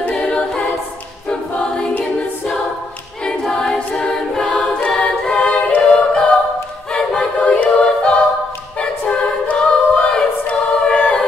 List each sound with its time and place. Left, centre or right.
0.0 s a capella: centre
1.3 s choir: centre
3.5 s a capella: centre
6.9 s choir: centre
8.7 s a capella: centre